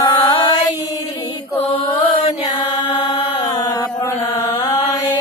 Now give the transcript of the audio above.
आई री कोन्या अपना।